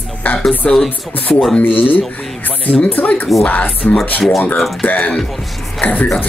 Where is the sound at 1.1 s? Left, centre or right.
Left.